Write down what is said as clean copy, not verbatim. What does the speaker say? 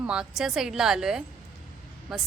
मागच्या साईडला आलोय. मस्त.